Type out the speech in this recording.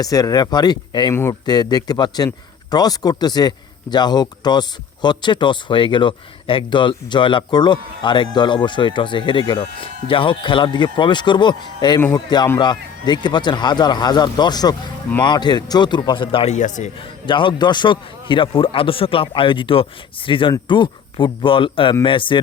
ম্যাচের রেফারি এই মুহূর্তে দেখতে পাচ্ছেন টস করতেছে। যা হোক, টস হচ্ছে, টস হয়ে গেল। এক দল জয়লাভ করলো আর এক দল অবশ্যই টসে হেরে গেল। যা হোক, খেলার দিকে প্রবেশ করব। এই মুহূর্তে আমরা দেখতে পাচ্ছেন হাজার হাজার দর্শক মাঠের চতুর্পাশে দাঁড়িয়ে আছে। যা হোক দর্শক, হীরাপুর আদর্শ ক্লাব আয়োজিত সিজন 2 ফুটবল ম্যাচের।